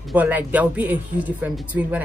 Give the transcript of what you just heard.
But like there will be a huge difference between when